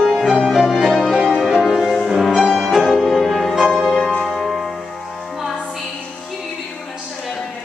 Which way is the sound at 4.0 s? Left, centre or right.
Left.